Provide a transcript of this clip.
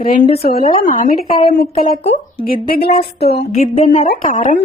2 సోలల మామిడికాయ ముక్కలకు గిద్దె గ్లాస్తో గిద్దెన్నర కారం.